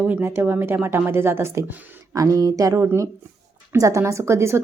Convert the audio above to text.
होईल ना तेव्हा मी त्या मठामध्ये जात असते. आणि त्या रोडनी जाताना असं कधीच होत.